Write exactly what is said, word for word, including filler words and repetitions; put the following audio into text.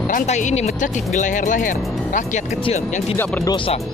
Rantai ini mencekik di leher-leher rakyat kecil yang tidak berdosa.